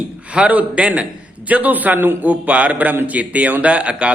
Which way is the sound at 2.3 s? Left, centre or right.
Right.